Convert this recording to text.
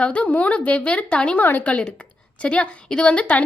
அதாவது 3 வெவ்வேறு தனிம அணுக்கள் இருக்குது. சரியா? இது வந்து